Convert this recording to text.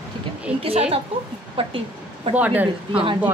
ठीक है, इनके साथ आपको पट्टी बॉर्डर, हाँ।